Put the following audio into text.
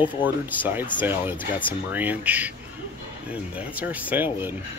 Both ordered side salads, got some ranch, and that's our salad.